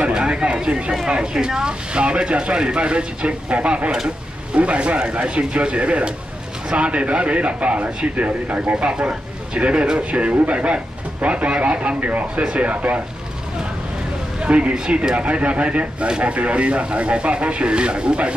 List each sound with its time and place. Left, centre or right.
0.1 s a sound: right
1.0 s a man's voice: right
14.4 s a man's voice: right